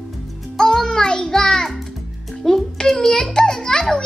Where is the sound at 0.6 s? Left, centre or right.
Centre.